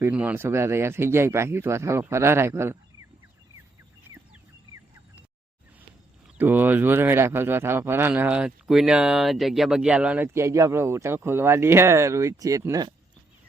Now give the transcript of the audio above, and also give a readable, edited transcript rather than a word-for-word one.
માણસો બધા તૈયાર થઈ ગયા. પાછી ચોથાલો ફરા રાઇફલ. તો જો તમે રાઇફલ ચોથાલો ફરા ને કોઈને જગ્યા બગ્યા હાલવાનો જ કહેજો, આપણે હોટલ ખોલવા દઈએ રોહિત શેઠ ને.